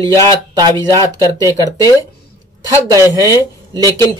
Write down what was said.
तावीज़ात करते करते थक गए हैं, लेकिन।